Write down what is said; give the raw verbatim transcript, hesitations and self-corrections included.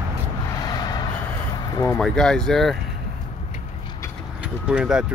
Well, my guys there. We're putting that.